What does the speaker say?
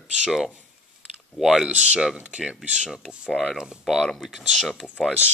So y to the 7th can't be simplified. On the bottom we can simplify